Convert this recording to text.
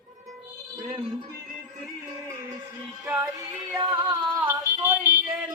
প্রেম প্রীতি শিখাইয়া কই গেলি?